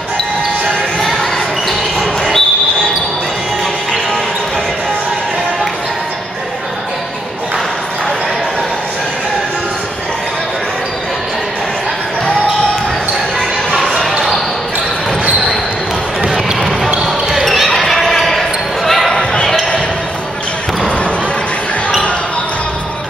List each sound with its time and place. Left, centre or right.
2.0 s a sound: centre
16.2 s basketball bounce: centre
16.5 s basketball bounce: centre
17.0 s basketball bounce: centre
17.6 s basketball bounce: centre